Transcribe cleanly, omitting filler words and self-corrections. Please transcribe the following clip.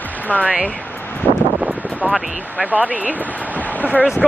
My body prefers